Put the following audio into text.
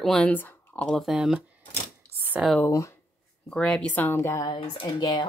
Ones, all of them. So grab you some, guys and gals.